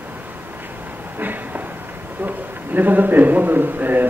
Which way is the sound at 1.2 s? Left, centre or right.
Right.